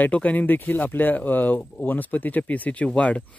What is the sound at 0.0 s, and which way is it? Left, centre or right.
Speech, left.